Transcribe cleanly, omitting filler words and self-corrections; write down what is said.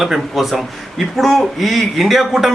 పెంపు కోసం. ఇప్పుడు ఈ ఇండియా కూటమి.